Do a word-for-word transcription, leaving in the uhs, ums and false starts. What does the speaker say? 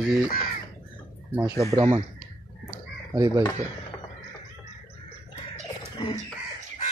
जी माशाअल्लाह ब्राह्मण अली भाई का।